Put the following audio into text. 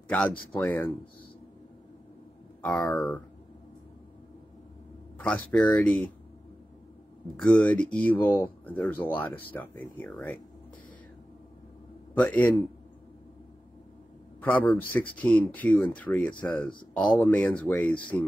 God's plans, our prosperity, good, evil. There's a lot of stuff in here, right? But in Proverbs 16:2 and 3, it says, all a man's ways seem